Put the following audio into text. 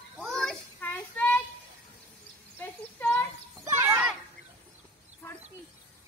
Push. Hands back. Basic start. Start. 30.